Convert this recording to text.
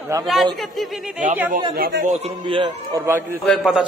यहाँ पे राजगद्दी भी नहीं देखी हमने अभी तक। वॉशरूम भी है और बाकी पता।